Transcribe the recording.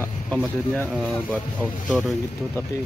Apa maksudnya buat outdoor gitu, tapi.